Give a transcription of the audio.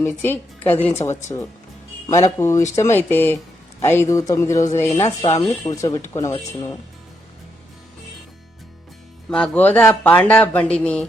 ఇచ్చి కదిలించవచ్చు. మనకు ఇష్టమైతే 5-9 రోజులైనా స్వామిని కూర్చోబెట్టుకునవచ్చును. మా గోదా పాండా బండిని.